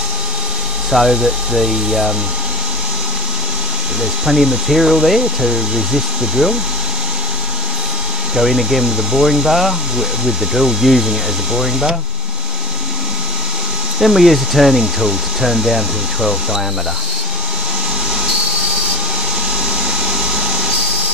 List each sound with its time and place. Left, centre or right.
0.9 s speech: centre
4.3 s speech: centre
8.4 s speech: centre
13.9 s speech: centre
19.7 s a sound: centre